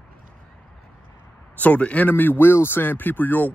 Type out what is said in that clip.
So the enemy will send people your